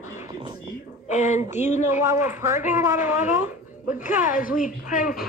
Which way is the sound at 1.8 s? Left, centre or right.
Centre.